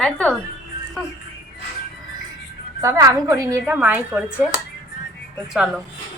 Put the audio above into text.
তাই তো? তবে আমি করিনি, এটা মাই করেছে। তো চলো।